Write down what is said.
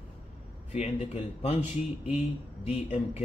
في عندك ال Banshee EDMK.